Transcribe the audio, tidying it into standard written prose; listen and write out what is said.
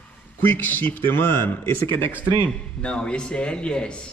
Quick Shifter, mano. Esse aqui é da Extreme? Não, esse é LS.